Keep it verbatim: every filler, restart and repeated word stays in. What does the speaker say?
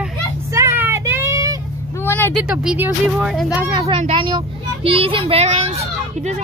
The one I did the videos before, and that's my friend Daniel. He's embarrassed. He doesn't.